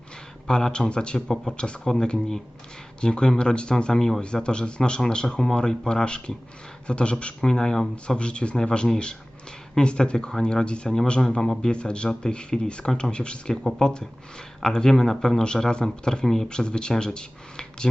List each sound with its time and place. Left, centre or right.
0.4 s speech: centre
16.5 s speech: left